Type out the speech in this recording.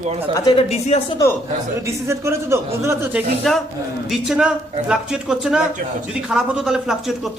আচ্ছা, এটা ডিসি আসছে তো, তুমি ডিসি সেট করেছো তো, বুঝতে পারছো? চেকিংটা দিচ্ছে না, ফ্লাকচুয়েট করছে না। যদি খারাপ হতো তাহলে ফ্লাকচুয়েট করতো।